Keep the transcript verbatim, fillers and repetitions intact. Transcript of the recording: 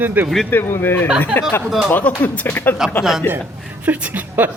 우리 때문에 생각보다 맛없는 척하는 거 아니야? 나쁘지 않네. 솔직히.